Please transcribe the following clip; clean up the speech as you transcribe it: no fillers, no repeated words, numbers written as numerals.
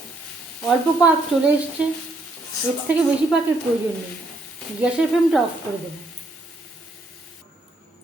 অল্প পাক চলে এসছে, এর থেকে বেশি পাকের প্রয়োজন নেই। গ্যাসের ফ্লেমটা অফ করে দেবো।